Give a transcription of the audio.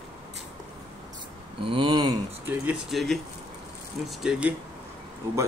Sikit lagi, sikit lagi. Ni sikit lagi. Ubat.